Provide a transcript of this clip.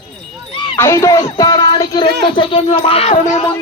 ఐదో స్థానానికి 2 సెకండ్లు మాత్రమే.